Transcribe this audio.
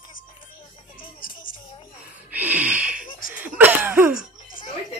Has been revealed at the Danish Pastry Arena. The collection.